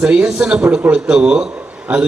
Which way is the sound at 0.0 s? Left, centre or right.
Centre.